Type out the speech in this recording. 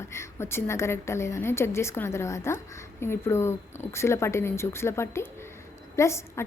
వచ్చిందా కరెక్టా లేదా అని చెక్ చేసుకున్న తర్వాత ఇప్పుడు ఉక్సుల పట్టి నుంచి ఉక్సుల పట్టి ప్లస్.